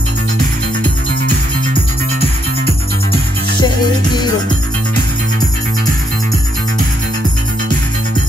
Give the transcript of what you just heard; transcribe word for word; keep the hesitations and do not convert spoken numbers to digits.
Shake it up.